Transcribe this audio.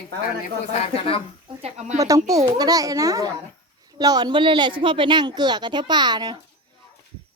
บ่ต้องปูก็ได้นะ หลอนบ่เลยแหละ สิพอไปนั่งเกือกกับแถวป่านะ